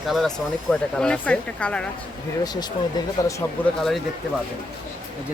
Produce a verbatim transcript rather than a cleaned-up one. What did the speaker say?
Colour আছে, অনেক কয়টা কালার আছে। অনেক কয়েকটা কালার আছে। ভিডিও শেষ পর্যন্ত দেখলে তারা সবগুলো কালারই দেখতে পারবেন। এই যে।